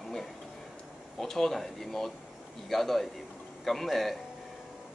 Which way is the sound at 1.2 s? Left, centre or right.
Centre.